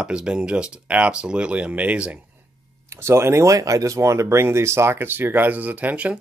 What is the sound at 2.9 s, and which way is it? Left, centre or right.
Speech, right.